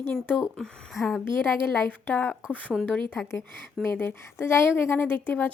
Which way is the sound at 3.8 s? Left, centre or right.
Left.